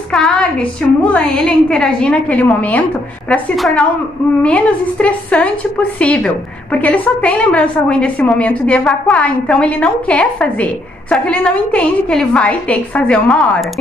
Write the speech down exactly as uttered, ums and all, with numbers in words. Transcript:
Descarga, estimula ele a interagir naquele momento para se tornar o menos estressante possível, porque ele só tem lembrança ruim desse momento de evacuar, então ele não quer fazer, só que ele não entende que ele vai ter que fazer uma hora.